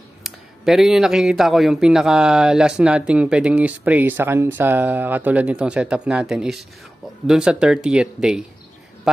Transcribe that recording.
Pero yun yung nakikita ko, yung pinaka last nating pwedeng i-spray sa katulad nitong setup natin is dun sa 30th day.